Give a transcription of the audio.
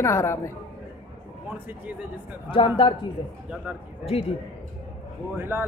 हराम है। कौन सी चीज़ है जिसका जानदार चीज़ है? जानदार चीज़ है। जी जी। वो हिलाल।